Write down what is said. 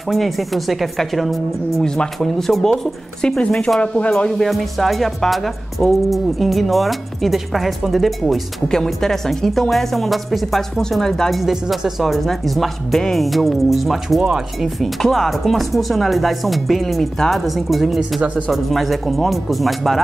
Nem sempre você quer ficar tirando o smartphone do seu bolso, simplesmente olha para o relógio, vê a mensagem, apaga ou ignora e deixa para responder depois, o que é muito interessante. Então essa é uma das principais funcionalidades desses acessórios, né? Smart Band ou Smartwatch, enfim. Claro, como as funcionalidades são bem limitadas, inclusive nesses acessórios mais econômicos, mais baratos,